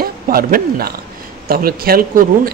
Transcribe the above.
পারবেন না। তাহলে খেয়াল করুন।